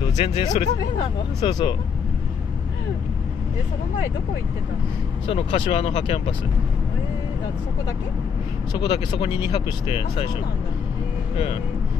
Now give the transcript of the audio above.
ど、全然それ。 4日目なの？そうそう。え、その前どこ行ってたの？その柏の葉キャンパス。あ、そこだけ？そこだけ、そこに2泊して、最初。そうなんだ。うん。